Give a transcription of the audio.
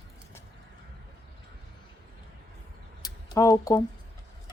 Алко.